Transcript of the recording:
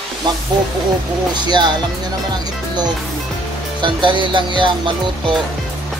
Magbubuo-buo siya. Alam niyo naman ang itlog, sandali lang yang maluto.